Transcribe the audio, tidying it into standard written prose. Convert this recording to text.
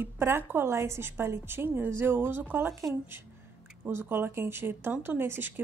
E para colar esses palitinhos, eu uso cola quente. Uso cola quente tanto nesses que